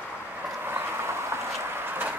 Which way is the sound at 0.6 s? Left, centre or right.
Right.